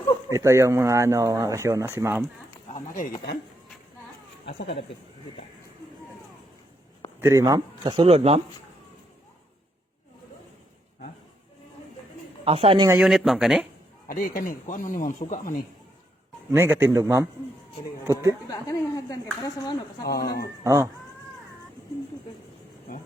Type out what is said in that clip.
Ito yung mga ano, mga kasyon, si ma'am. Ah, makay kita. Asa ka dapit kita? Diri, ma'am. Sa sulod, ma'am. Ha? Asa ni nga unit, ma'am, kani? Adi kani kuan man ni ma'am, suga man ni. Nay katindog, ma'am. Puti. Iba kani nga hagdan kay para sa ano pasaka na mo. Oh.